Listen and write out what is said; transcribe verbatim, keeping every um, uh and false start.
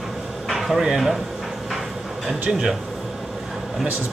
coriander and ginger. And this is